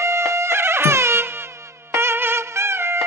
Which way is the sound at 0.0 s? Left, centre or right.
Right.